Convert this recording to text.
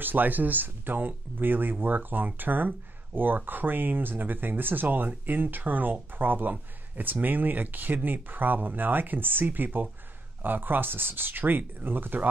Slices don't really work long term, or creams and everything. This is all an internal problem. It's mainly a kidney problem. Now, I can see people across the street and look at their